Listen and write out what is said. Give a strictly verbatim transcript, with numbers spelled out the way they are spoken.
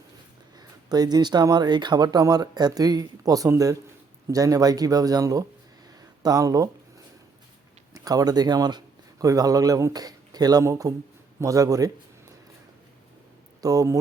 তো এই জিনিসটা আমার, এই খাবারটা আমার এতই পছন্দের, জানি না ভাই কীভাবে জানলো, তা আনলো। খাবারটা দেখে আমার খুবই ভালো লাগলো এবং খেলামও খুব মজা করে। তো।